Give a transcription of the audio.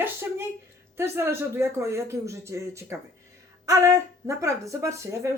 Jeszcze mniej, też zależy od jakiej użyciecie kawy. Ale naprawdę, zobaczcie, ja wiem,